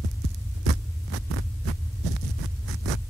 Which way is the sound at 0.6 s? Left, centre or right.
Right.